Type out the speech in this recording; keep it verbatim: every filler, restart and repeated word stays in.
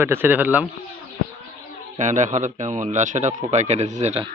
এটা ছেড়ে ফেললাম, কেন হঠাৎ কেন মরলো? আসলে এটা পোকায় কেটেছে এটা।